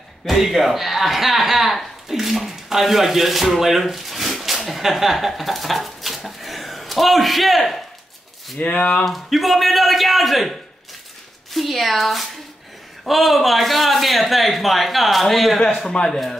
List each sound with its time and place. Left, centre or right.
0.2 s speech: centre
8.5 s speech: left
9.0 s speech: centre
15.6 s a man's voice: left